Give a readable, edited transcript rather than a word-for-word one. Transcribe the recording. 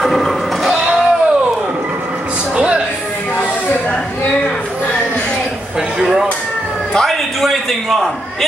Oh! Split! What did you do wrong? I didn't do anything wrong.